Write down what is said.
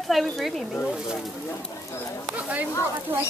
Play with Ruby and be.